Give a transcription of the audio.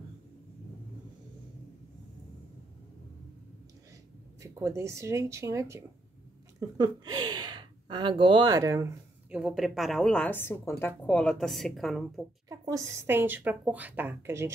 Ficou desse jeitinho aqui. Agora, eu vou preparar o laço enquanto a cola tá secando um pouco. Fica consistente pra cortar, que a gente